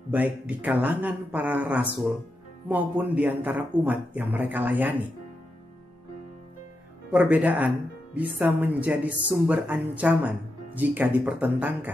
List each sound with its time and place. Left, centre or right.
0.1 s speech: centre
7.1 s speech: centre